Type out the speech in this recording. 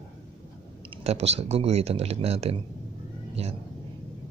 Tapos, guguhitan ulit natin. Yan.